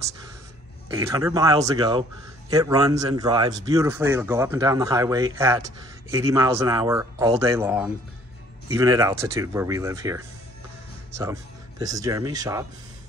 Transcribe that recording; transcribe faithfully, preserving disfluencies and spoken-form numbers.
eight hundred miles ago. It runs and drives beautifully. It'll go up and down the highway at eighty miles an hour all day long, even at altitude where we live here. So this is Jeremy's shop.